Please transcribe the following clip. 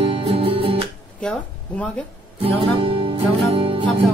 क्या हुआ, घुमा के down up down up up down.